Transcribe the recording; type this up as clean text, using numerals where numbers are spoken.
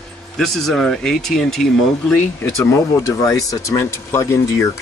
This is a AT&T Mogli. It's a mobile device that's meant to plug into your